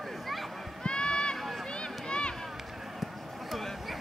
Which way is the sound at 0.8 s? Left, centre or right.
Left.